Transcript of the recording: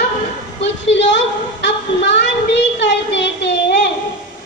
कुछ लोग अपमान भी कर देते हैं।